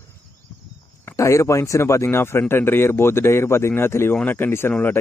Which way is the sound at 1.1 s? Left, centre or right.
Left.